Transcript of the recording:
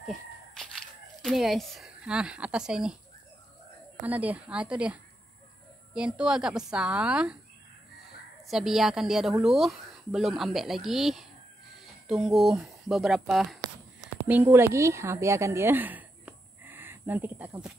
Okey. Ini guys. Ha, atas saya ini. Mana dia? Ha, itu dia. Yang tu agak besar. Saya biarkan dia dahulu, belum ambil lagi. Tunggu beberapa minggu lagi. Ha, biarkan dia. Nanti kita akan petik.